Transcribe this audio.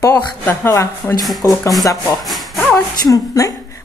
Porta, olha lá onde colocamos a porta. Tá ótimo, né?